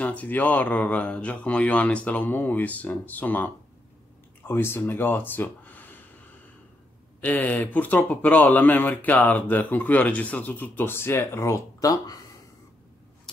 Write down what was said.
Di horror, Giacomo Ioannis della Movies, insomma, ho visto il negozio. E purtroppo però la memory card con cui ho registrato tutto si è rotta.